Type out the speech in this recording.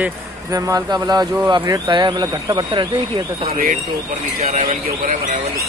इसमें माल का मतलब जो आप रेट है मतलब घटता बढ़ता रहता है कि रहता है? रेट तो ऊपर नीचे अराइवल के ऊपर है, अराइवल।